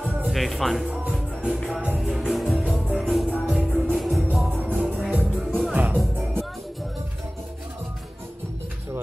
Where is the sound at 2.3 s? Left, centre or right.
Centre.